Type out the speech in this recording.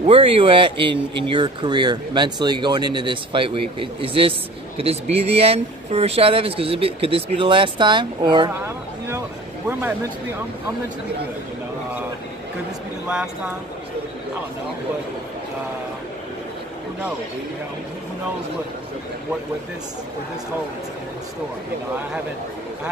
Where are you at in your career mentally going into this fight week? Could this be the end for Rashad Evans? Could this be the last time? Or You know, where am I mentally? I'm mentally good. You know, could this be the last time? I don't know, but who knows? You know, who knows what this holds in store? You know, I haven't.